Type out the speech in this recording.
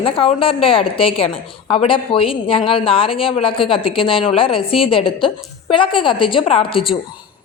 കൗണ്ടറിന്റെ അടുത്തേക്കാണ്. അവിടെ പോയി ഞങ്ങൾ നാരങ്ങ വിളക്ക് കത്തിക്കുന്നതിനുള്ള രസീതെടുത്ത് വിളക്ക് കത്തിച്ച് പ്രാർത്ഥിച്ചു.